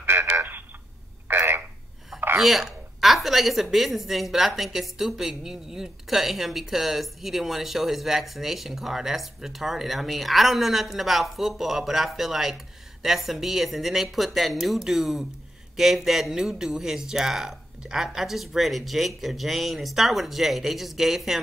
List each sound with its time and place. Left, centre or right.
0.0 s telephone: right
1.3 s frog: right
2.3 s speech: centre